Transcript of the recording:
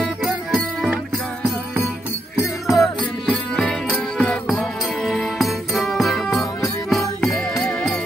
Широким семейным столом. Ждет мамой моей.